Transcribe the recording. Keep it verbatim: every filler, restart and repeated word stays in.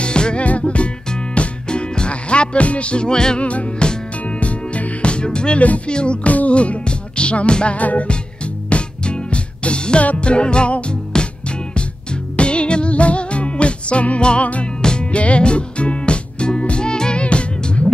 Yeah. Happiness is when you really feel good about somebody. There's nothing wrong being in love with someone. Yeah.